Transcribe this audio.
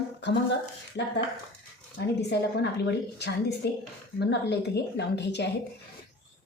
खमंग लागतात आणि दिसायला पण आपली वडी छान दिसते, म्हणून आपल्याला इथे हे लावून घ्यायचे आहेत.